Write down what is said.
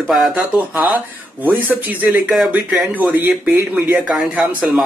पाया था। तो हाँ, वही सब चीजें लेकर अभी ट्रेंड हो रही है, paid media can't harm Salman.